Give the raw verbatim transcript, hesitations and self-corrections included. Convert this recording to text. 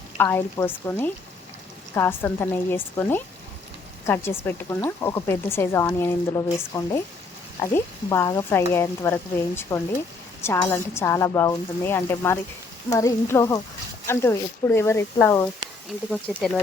Oil పోసుకొని కాస్తంత నెయ్యి వేసుకొని కట్ చేసి పెట్టుకున్న ఒక పెద్ద సైజు ఆనియన్ ఇందులో వేసుకోండి. అది బాగా ఫ్రై అయ్యేంత వరకు వేయించుకోండి. చాలా అంటే చాలా బాగుంటుంది. అంటే మరి మరి ఇంట్లో అంటే ఎప్పుడు ఎవరు ఎట్లా ఇంటికి వచ్చే తెలియదు.